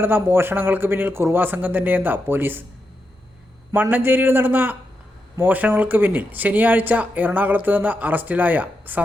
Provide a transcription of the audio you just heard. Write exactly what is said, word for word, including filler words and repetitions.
നടന്ന മോഷണങ്ങൾക്ക് പിന്നിൽ കുറുവാ സംഘം തന്നെയെന്ന് പോലീസ്. മണ്ണഞ്ചേരിയിൽ നടന്ന മോഷണങ്ങൾക്ക് പിന്നിൽ ശനിയാഴ്ച എറണാകുളത്ത് നിന്ന് അറസ്റ്റിലായ.